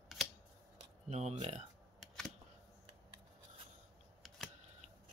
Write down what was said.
No mea.